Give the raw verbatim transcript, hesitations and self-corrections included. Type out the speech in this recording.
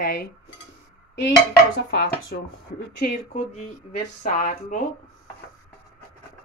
E cosa faccio? Cerco di versarlo.